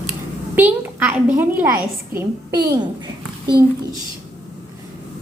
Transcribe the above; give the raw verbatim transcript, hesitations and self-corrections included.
Pink vanilla ice cream, pink, pinkish.